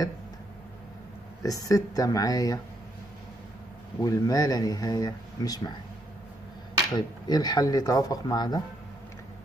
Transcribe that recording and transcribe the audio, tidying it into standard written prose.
الستة معايا والما لا نهاية مش معايا. طيب إيه الحل اللي يتوافق مع ده؟